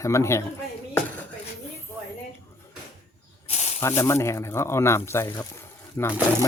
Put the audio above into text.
ให้มันแห้ง ผัดให้มันแห้งแล้วก็เอาน้ำใส่ครับ น้ำใส่มัน